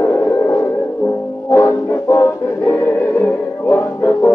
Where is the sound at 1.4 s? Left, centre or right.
Left.